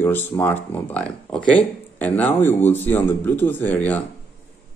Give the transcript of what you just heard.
Your smart mobile. Okay, and now you will see on the Bluetooth area.